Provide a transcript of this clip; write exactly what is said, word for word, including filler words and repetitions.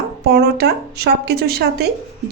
পরোটা সব কিছুর সাথেই।